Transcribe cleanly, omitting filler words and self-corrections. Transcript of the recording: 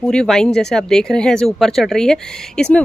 पूरी वाइन जैसे आप देख रहे हैं ऐसे ऊपर चढ़ रही है। इसमें।